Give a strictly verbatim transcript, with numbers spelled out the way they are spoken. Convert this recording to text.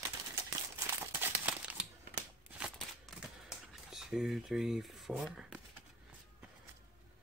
Two, three, four.